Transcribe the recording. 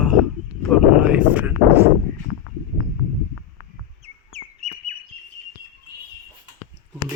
ఉన్నాయి ఫ్రెండ్స్.